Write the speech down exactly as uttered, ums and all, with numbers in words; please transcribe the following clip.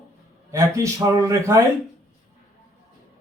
একই সরলরেখায়।